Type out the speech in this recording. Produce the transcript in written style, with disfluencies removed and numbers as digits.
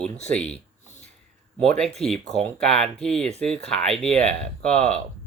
04 Most Active ของการที่ซื้อขายเนี่ยก็